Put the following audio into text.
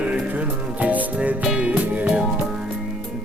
Gün gizledim.